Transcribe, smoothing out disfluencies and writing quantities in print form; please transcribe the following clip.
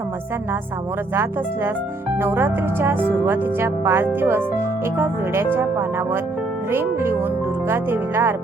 समस्यांना सामोरं जात असल्यास नवरात्रीच्या सुरुवातीच्या 5 दिवस एका विड्याच्या पानावर ह्रीम लिहून दुर्गा देवीला.